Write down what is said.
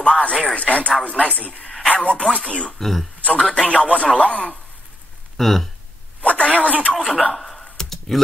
Tobias Harris and Tyrese Maxey had more points than you. So good thing y'all wasn't alone. What the hell is you talking about? You